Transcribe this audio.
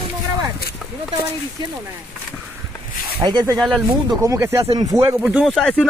No grabaste. Yo no estaba ni diciendo nada. Hay que enseñarle al mundo cómo que se hace un fuego, porque tú no sabes si una